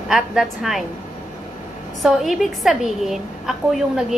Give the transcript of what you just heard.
At that time. So, ibig sabihin, ako yung naging